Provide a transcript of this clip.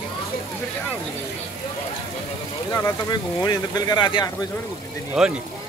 त्यसरी कहाँ हुन्छ? यिनीहरूलाई तपाईँ घुमाउने भने त बेलुका राति 8 बजीसम्म घुमिदिन्छ नि। हो नि।